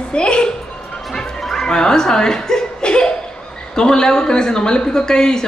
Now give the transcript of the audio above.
Sí. Bueno, vamos a ver. ¿Cómo le hago con ese? Nomás le pico acá y se